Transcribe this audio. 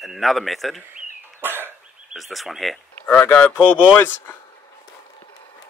Another method is this one here. All right, go pull, boys.